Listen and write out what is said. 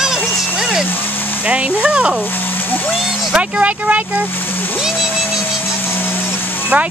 He's swimming. I know. Riker, Riker, Riker.